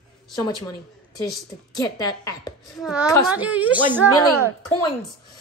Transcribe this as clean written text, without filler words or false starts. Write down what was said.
So much money just to get that app. It cost me 1 million coins.